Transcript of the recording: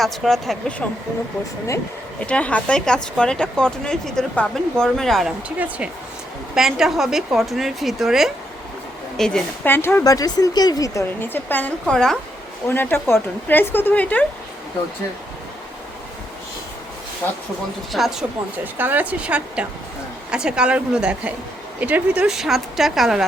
কাজ করা থাকবে সম্পূর্ণ পোর্শনে। এটার হাতায় কাজ করা, এটা কটনের ভিতরে পাবেন, গরমের আরাম, ঠিক আছে? প্যান্টটা হবে কটনের ভিতরে, এই যে প্যান্ট হবে বাটার সিল্কের ভিতরে, নিচে প্যানেল করা, ওনাটা কটন। প্রাইস কত ভাই এটার? এটা হচ্ছে 750 টাকা। 750। কালার আছে 7টা। হ্যাঁ। আচ্ছা, কালারগুলো দেখাই। এটার ভিতর 7টা কালার।